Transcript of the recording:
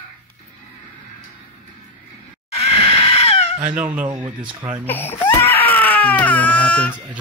I don't know what this cry means. Usually when it happens, I